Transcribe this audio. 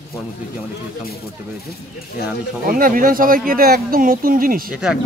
কর্মসূচি আমাদের কৃষক সংঘ করতে পেরেছে। আমি সকল বিধানসভায় কি এটা একদম নতুন জিনিস? এটা।